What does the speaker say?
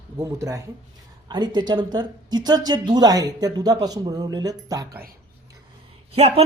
गोमूत्र आहे आणि त्याच्यानंतर तिचंच जे दूध आहे त्या दुधापासून बनवलेलं ताक आहे. हे आपण.